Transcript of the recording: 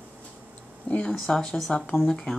Yeah, Sasha's up on the counter.